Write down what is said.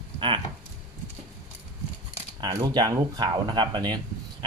ลูกยางลูกขาวนะครับอันนี้